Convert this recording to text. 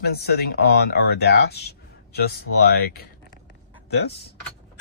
Been sitting on our dash just like this.